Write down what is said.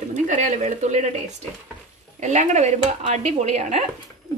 നിങ്ങൾക്കറിയാലോ വെളുത്തുള്ളിയുടെ ടേസ്റ്റ് എല്ലാം കൂടെ വരുമ്പോൾ അടിപൊളിയാണ്.